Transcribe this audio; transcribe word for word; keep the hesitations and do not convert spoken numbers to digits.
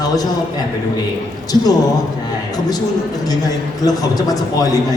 เขาชอบแอบไปดูเอง จริงเหรอ ใช่ เขาไม่ชวนหรือไงแล้วเขาจะมา spoil หรือไง